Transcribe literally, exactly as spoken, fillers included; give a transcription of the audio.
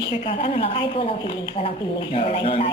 Sure ka, ano lang, kahit walang feelings, walang feelings, wala Yeah, no. tayo.